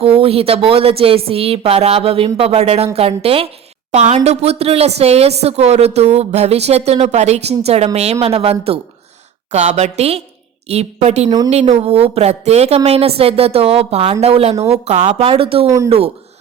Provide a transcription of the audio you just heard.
హితబోధ చేసి పరాభవింపబడడం కంటే పాండుపుత్రుల శ్రేయస్సు కోరుతూ భవిష్యత్తును పరీక్షించడమే మన వంతు. కాబట్టి ఇప్పటి నుండి నువ్వు ప్రత్యేకమైన శ్రద్ధతో పాండవులను కాపాడుతూ ఉండు.